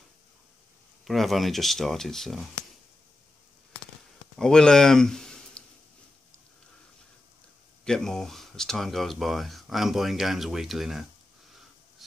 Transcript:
But I've only just started, so I will get more as time goes by. I am buying games weekly now.